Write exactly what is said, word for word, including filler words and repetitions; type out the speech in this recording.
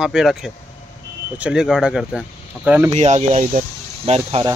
पे रखे। तो चलिए गहड़ा करते हैं। और करण भी आ गया इधर बैर खा रहा।